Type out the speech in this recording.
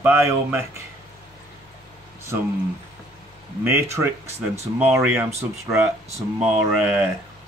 Biomech, some matrix, then some more EM substrate, some more